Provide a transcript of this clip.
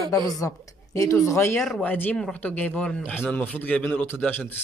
ده بالظبط، لقيته صغير وقديم ورحت جايباه. إحنا المفروض جايبين القطة دي عشان.